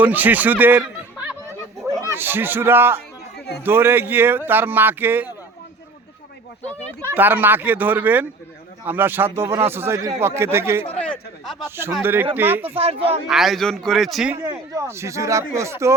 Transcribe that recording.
শিশুরা দৌড়ে গিয়ে তার মাকে ধরবেন। আমরা সদ্ভাবনা সোসাইটির পক্ষ থেকে সুন্দর একটি আয়োজন করেছি। শিশুরা প্রস্তুত।